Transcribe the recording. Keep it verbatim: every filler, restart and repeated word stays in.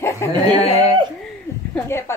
Que.